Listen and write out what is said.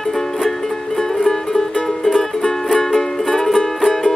(no speech)